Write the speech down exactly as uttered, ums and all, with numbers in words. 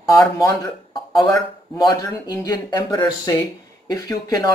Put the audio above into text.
Our, modern, our modern Indian emperors say, if you cannot